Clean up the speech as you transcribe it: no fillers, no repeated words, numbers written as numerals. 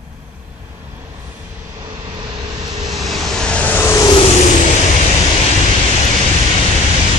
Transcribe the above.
(no speech)